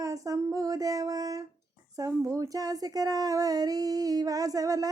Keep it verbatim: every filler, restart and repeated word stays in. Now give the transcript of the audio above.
Shambhu Deva. शंभूच्या शिखरावरी वाजवला.